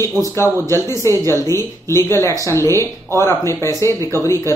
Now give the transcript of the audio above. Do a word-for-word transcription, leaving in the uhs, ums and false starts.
उसका वो जल्दी से जल्दी लीगल एक्शन ले और अपने पैसे रिकवरी करे।